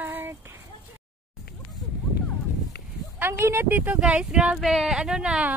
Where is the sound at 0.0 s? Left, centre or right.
Right.